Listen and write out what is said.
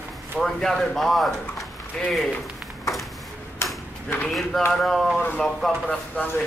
52 دے بعد ایہہ جاگیردار اور موقع پرستاں دے۔